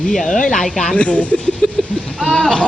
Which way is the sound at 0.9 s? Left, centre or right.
Left.